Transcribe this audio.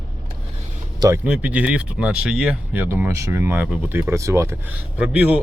Так, ну і підігрів тут наче є. Я думаю, що він має бути і працювати. Пробігу.